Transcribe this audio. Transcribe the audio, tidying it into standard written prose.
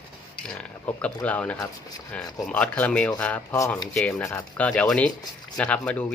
พบกับพวกเรานะครับ ผมออสคาราเมลครับพ่อของน้องเจมส์นะครับ ก็เดี๋ยววันนี้นะครับมาดู